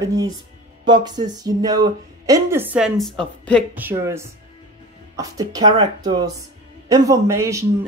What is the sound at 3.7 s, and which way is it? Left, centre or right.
Speech, centre.